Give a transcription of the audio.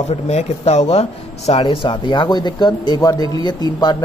Profit में है, कितना होगा 7.5। यहाँ कोई दिक्कत, एक बार देख लीजिए, तीन पार्टनर।